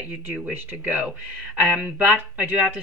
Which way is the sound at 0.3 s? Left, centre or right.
Right.